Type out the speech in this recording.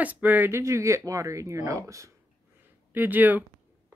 Jasper, did you get water in your nose? Did you?